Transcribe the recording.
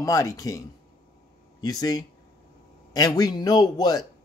Almighty King. You see? And we know what